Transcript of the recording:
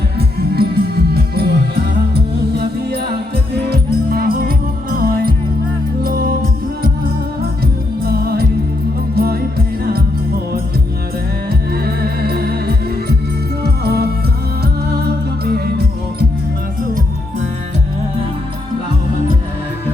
บัวกลางเมืองที่อยากจะดึงมาหอมหน่อย ลมพัดลอยต้องถอยไปน้ำหมดแรง ชอบสาวก็มีไอ้หนุ่มมาซุ่มแซงเรามันแค่